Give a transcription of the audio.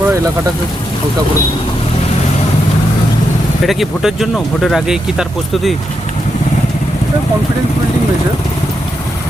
এলাকাটাকে হালকা করে। এটা কি ভোটের জন্য? ভোটের আগে কি তার প্রস্তুতি? এটা confidence building measure.